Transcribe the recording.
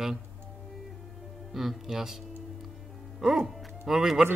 Yes. Ooh, what do we